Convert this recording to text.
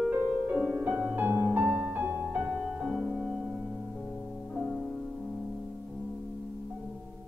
(no speech)